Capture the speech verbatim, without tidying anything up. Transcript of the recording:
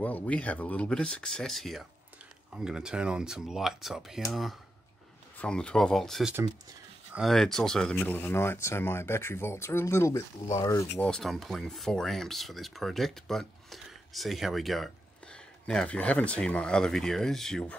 Well, we have a little bit of success here. I'm gonna turn on some lights up here from the twelve volt system. Uh, it's also the middle of the night, so my battery volts are a little bit low whilst I'm pulling four amps for this project, but see how we go. Now, if you haven't seen my other videos, you'll